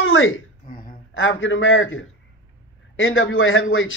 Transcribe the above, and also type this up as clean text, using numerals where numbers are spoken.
Only African American NWA Heavyweight.